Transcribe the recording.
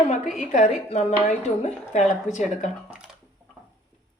നമുക്ക് ഈ കറി നന്നായിട്ടൊന്ന് തിളപ്പിച്ചെടുക്കാം.